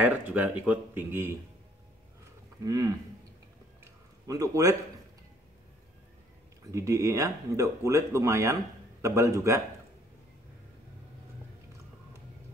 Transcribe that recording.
Air juga ikut tinggi. Untuk kulit didiknya, untuk kulit lumayan tebal juga.